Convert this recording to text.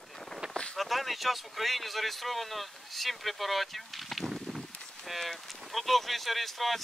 На даний час в Україні зареєстровано 7 препаратів. Продовжується реєстрація.